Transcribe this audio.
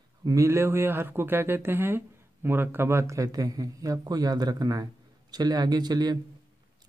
मिले हुए हर्फ को क्या कहते हैं? मुरक्कबात कहते हैं। ये आपको याद रखना है। चलिए आगे चलिए।